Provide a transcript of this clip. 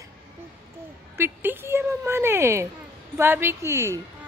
पिट्टी की है मम्मा ने, भाभी की।